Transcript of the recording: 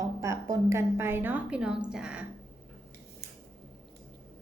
ปะปนกันไปเนาะพี่น้องจ๋า